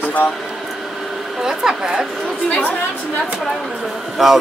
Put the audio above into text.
Well, that's not bad. Space Mountain, that's what I want to do. Oh,